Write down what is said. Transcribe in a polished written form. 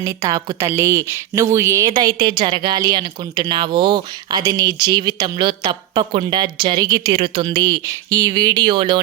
తాకు తల్లి. నువ్వు ఏదైతే జరగాలి అనుకుంటున్నావో అది నీ జీవితంలో తప్పకుండా జరిగి తీరుతుంది. ఈ వీడియోలో.